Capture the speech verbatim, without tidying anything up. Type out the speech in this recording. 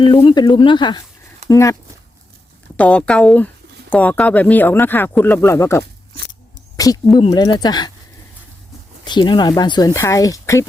หลุมเป็นหลุมเนาะค่ะ งัด ต่อเกาก่อเกาแบบนี้ออกนะคะขุดรอบๆแล้วกับ พลิกบึ้มเลยนะจ๊ะ ที่น้องหน่อยบานสวนไทยคลิป